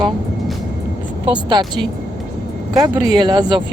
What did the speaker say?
W postaci Gabriela Zofia.